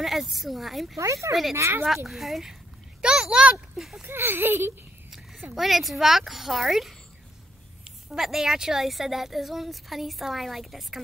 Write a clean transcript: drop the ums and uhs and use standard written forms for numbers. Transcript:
As slime. Why is there when it's rock hard. Don't look! Okay. When it's rock hard. But they actually said that this one's funny, so I like this.